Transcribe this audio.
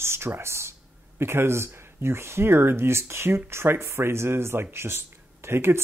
Stress. Because you hear these cute, trite phrases like just take it